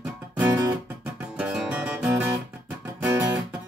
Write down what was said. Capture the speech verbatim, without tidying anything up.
(no speech)